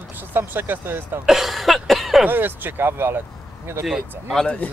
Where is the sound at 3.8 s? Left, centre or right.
Centre.